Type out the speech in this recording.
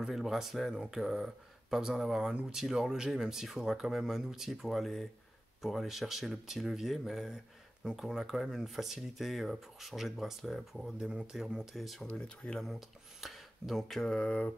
Enlever le bracelet, donc pas besoin d'avoir un outil l'horloger, même s'il faudra quand même un outil pour aller chercher le petit levier, mais donc on a quand même une facilité pour changer de bracelet, pour démonter, remonter si on veut nettoyer la montre. Donc.